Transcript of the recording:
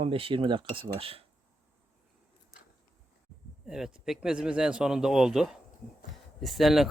15-20 dakikası var. Evet, pekmezimiz en sonunda oldu. İstenilen